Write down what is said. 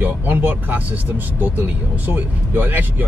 Your onboard car systems totally. So your